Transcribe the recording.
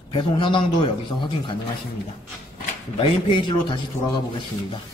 배송 현황도 여기서 확인 가능하십니다. 메인 페이지로 다시 돌아가 보겠습니다.